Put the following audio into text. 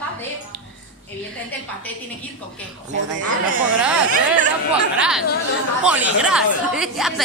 Paté. Evidentemente el paté tiene que ir con qué. Joder. No foie gras, no foie gras. Poligras. Ya te